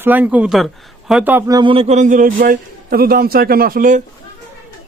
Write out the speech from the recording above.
Flying কবুতর। হয়তো আপনারা মনে করেন যে রোহিত ভাই এত দাম চায় কেন, আসলে।